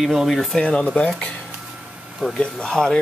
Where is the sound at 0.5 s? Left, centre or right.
Left.